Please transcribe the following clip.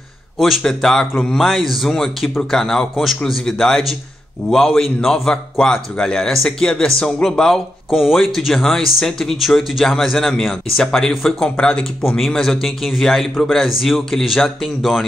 O espetáculo, mais um aqui para o canal com exclusividade, Huawei Nova 4, galera. Essa aqui é a versão global com 8 de RAM e 128 de armazenamento. Esse aparelho foi comprado aqui por mim, mas eu tenho que enviar ele para o Brasil, que ele já tem dono.